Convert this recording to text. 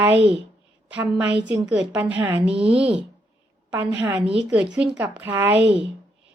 ทำไมจึงเกิดปัญหานี้ ปัญหานี้เกิดขึ้นกับใคร